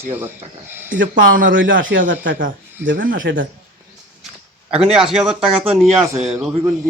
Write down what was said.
80,000 টাকা। এই যে পাওনা রইলো 80,000 টাকা, দেবেন না সেটা? এখন এই 80,000 টাকা তো নিয়ে আছে রফিকুল।